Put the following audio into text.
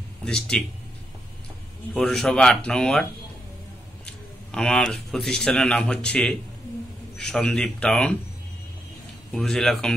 District, পৌরসভা ৮ নং word. আমার প্রতিষ্ঠানের নাম হচ্ছে সন্দ্বীপ টাউন উপজেলা।